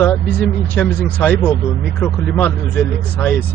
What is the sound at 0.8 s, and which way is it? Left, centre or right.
Speech, centre.